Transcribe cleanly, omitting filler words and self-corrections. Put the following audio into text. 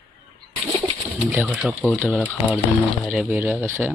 দেখো সব কবুতরগুলো খাওয়ার জন্য বাইরে বের হয়ে গেছে।